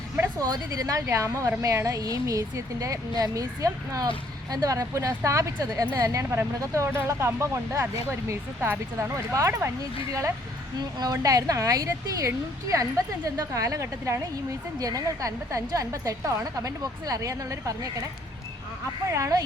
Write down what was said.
നമ്മുടെ സ്വാതി തിരുനാൾ രാമവർമ്മയാണ് ഈ മ്യൂസിയം എന്താ പറയുക പുനഃസ്ഥാപിച്ചത് എന്ന് തന്നെയാണ് പറയുന്നത്. മൃഗത്തോടുള്ള കമ്പം കൊണ്ട് അദ്ദേഹം ഒരു മ്യൂസിയം സ്ഥാപിച്ചതാണ്. ഒരുപാട് വന്യജീവികളെ ഉണ്ടായിരുന്നു. 1855 എന്തോ കാലഘട്ടത്തിലാണ് ഈ മ്യൂസിയം ജനങ്ങൾക്ക് 55ഓ 58ഓ ആണ്, കമൻറ്റ് ബോക്സിൽ അറിയാമെന്നുള്ളവർ പറഞ്ഞേക്കണേ. അപ്പോഴാണ്.